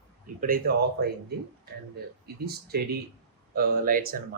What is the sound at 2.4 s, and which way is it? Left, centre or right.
Speech, right.